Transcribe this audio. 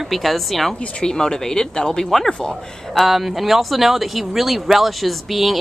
Because, you know, he's treat motivated. That'll be wonderful. And we also know that he really relishes being